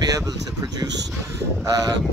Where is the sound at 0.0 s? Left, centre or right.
Right.